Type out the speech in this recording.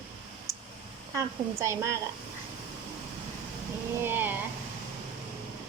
ภาคภูมิใจมากอะ เนี่ย